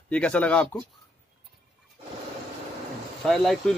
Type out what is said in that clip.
ये कैसा लगा आपको? I like to.